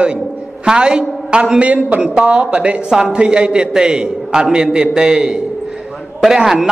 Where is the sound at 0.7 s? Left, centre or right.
Centre.